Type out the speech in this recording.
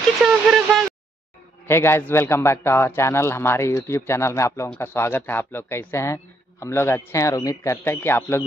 Hey guys, welcome back to our channel. हमारे YouTube channel में आप लोगों का स्वागत है। आप लोग कैसे हैं? हम लोग अच्छे हैं और उम्मीद करते हैं कि आप लोग।